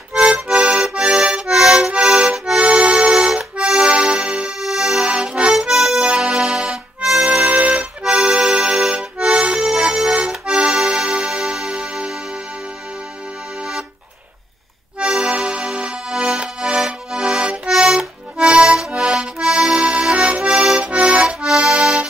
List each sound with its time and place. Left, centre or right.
0.1 s accordion: right
1.5 s accordion: centre
2.3 s accordion: centre
2.6 s accordion: right
4.6 s music: centre
5.3 s accordion: right
5.6 s accordion: centre
5.9 s accordion: centre
7.5 s music: right
8.1 s accordion: right
11.6 s tick-tock: centre
15.0 s accordion: right
21.3 s accordion: centre